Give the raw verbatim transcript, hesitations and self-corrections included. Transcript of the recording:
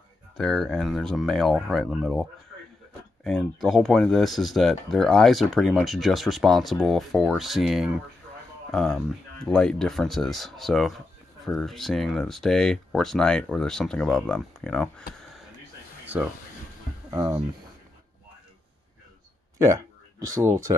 there, and there's a male right in the middle. And the whole point of this is that their eyes are pretty much just responsible for seeing um, light differences. So for seeing that it's day or it's night or there's something above them, you know. So, um, yeah, just a little tip.